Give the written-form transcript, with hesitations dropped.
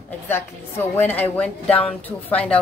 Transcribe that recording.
Exactly. So when I went down to find out